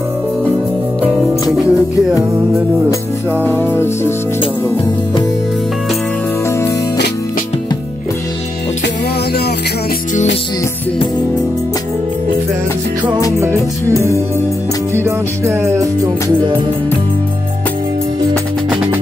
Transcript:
Trinke gern, wenn du das zahlst, ist klar warum. Und immer noch kannst du sie sehen, wenn sie kommen in Tüten, die dann schnell das Dunkel.